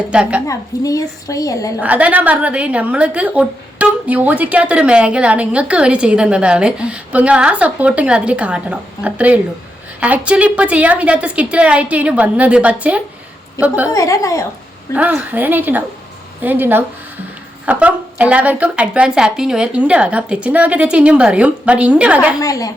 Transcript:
സെറ്റാക്കാം. ഞാൻ അഭിനയശ്രീ അല്ലല്ലോ. അതാ ഞാൻ പറഞ്ഞത്, നമ്മൾക്ക് ഒട്ടും യോജിക്കാത്തൊരു മേഖലയാണ് നിങ്ങൾക്ക് വേണ്ടി ചെയ്തെന്നതാണ്. അപ്പൊ നിങ്ങൾ ആ സപ്പോർട്ട് നിങ്ങൾ അതിൽ കാട്ടണം, അത്രേ ഉള്ളൂ. ആക്ച്വലി ഇപ്പൊ ചെയ്യാൻ വിചാരിച്ച സ്കിറ്റിലായിട്ട് ഇതിന് വന്നത്, പക്ഷേ ഇപ്പൊ ഇപ്പൊ വരാനായോ? ആ, വരാനായിട്ടുണ്ടാവും, വരാനായിട്ടുണ്ടാവും. അപ്പം എല്ലാവർക്കും advance happy new year. ഇന്റെ വക. തെച്ചിന്റെ വക തെച്ച് ഇനിയും പറയും, ബട്ട് ഇന്റെ വക. പറഞ്ഞല്ലേ.